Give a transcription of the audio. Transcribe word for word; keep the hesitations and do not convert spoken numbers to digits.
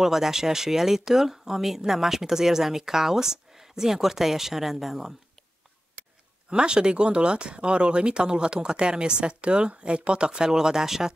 Olvadás első jelétől, ami nem más, mint az érzelmi káosz, ez ilyenkor teljesen rendben van. A második gondolat arról, hogy mit tanulhatunk a természettől egy patak felolvadását.